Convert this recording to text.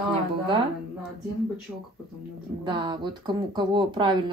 Не был, да? На один бочок, потом на другой. Да, вот кого правильно.